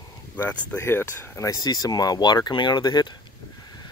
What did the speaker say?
That's the hit, and I see some water coming out of the hit.